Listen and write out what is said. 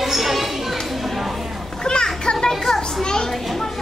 Come on, come back up, Snake.